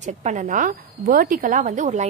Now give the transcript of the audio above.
Check பண்ணனா வெர்டிக்கலாக வந்து ஒரு லைன்.